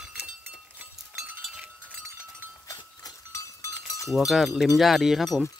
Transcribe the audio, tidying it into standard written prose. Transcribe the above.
วัวก็เล็มหญ้าดีครับผม